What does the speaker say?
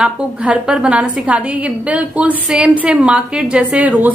आपको घर पर बनाना सिखा दी। ये बिल्कुल same same market जैसे रोज।